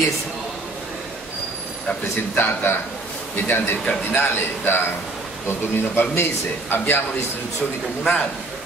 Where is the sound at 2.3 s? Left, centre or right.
Left.